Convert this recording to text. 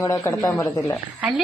കൂടെ കിടത്താൻ പറ്റത്തില്ല.